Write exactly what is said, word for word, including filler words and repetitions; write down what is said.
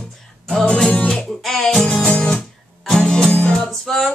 Always getting A's. I can solve this funk.